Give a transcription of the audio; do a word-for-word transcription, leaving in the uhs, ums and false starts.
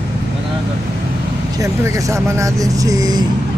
Siyempre kasama natin si